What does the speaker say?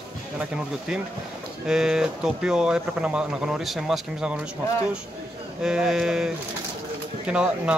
Ένα καινούριο team, το οποίο έπρεπε να γνωρίσει εμάς και εμείς να γνωρίσουμε αυτούς και να